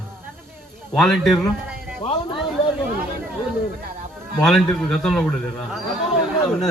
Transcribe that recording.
వాలంటీర్లు గతంలో కూడా లేరా?